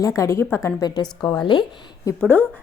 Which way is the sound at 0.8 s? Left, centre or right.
Left.